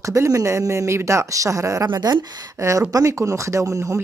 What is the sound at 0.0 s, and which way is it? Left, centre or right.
Speech, right.